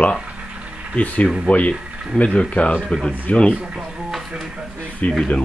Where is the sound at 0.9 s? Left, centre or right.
Left.